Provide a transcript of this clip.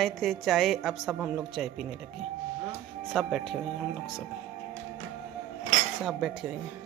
आए थे चाय, अब सब हम लोग चाय पीने लगे। सब बैठे हुए हैं हम लोग, सब सब बैठे हुए हैं।